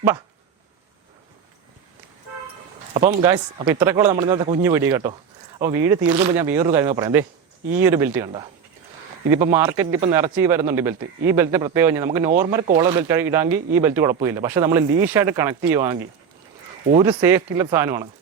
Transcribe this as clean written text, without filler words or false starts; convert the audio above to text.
ബാ. അപ്പം ഗൈസ്, അപ്പോൾ ഇത്രയൊക്കെയുള്ള നമ്മുടെ ഇന്നത്തെ കുഞ്ഞു വീഡിയോ കേട്ടോ. അപ്പോൾ വീട് തീരുമ്പോൾ ഞാൻ വേറൊരു കാര്യം പറയാം. ദേ ഈ ഒരു ബെൽറ്റ് കണ്ട, ഇതിപ്പോൾ മാർക്കറ്റിൽ ഇപ്പോൾ നിറച്ച് വരുന്നുണ്ട് ഈ ബെൽറ്റ്. ഈ ബെൽറ്റിന്റെ പ്രത്യേകത പറഞ്ഞാൽ നമുക്ക് normal collar belt ഇടാമെങ്കിൽ ഈ ബെൽറ്റ് കുഴപ്പമില്ല. പക്ഷേ നമ്മൾ ലീഷായിട്ട് കണക്ട് ചെയ്യുവാണെങ്കിൽ ഒരു സേഫ്റ്റി ഇല്ലാത്ത സാധനമാണ്.